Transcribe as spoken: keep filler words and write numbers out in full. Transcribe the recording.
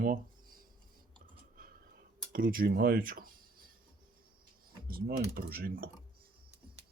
Вкручуємо гаєчку. Знімаємо пружинку.